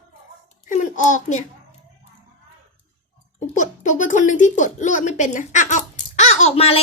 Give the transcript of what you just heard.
ให้มันออกเนี่ย ผมเป็นคนหนึ่งที่ปลดลวดไม่เป็นนะอ่ะเอาอ่ะออกมาแล้ว